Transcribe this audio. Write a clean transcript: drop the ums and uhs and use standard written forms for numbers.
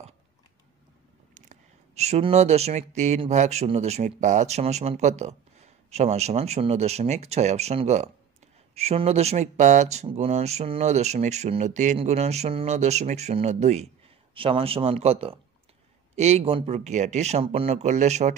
0.3 ভাগ 0.5 সমান সমান কত? সমান সমান 0.6, অপশন গ। 0.5 গুণন 0.03 গুণন 0.02 সমান সমান কত? এই গুণ প্রক্রিয়াটি সম্পন্ন করলে সঠিক।